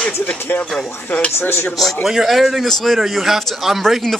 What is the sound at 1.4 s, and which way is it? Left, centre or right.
Speech, left.